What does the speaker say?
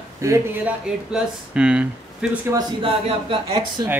8 ये रहा, 8 प्लस। फिर उसके बाद सीधा आ गया आपका एक्स।